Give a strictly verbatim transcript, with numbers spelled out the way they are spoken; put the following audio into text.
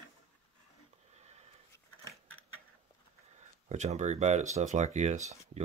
Which I'm very bad at stuff like this. You'll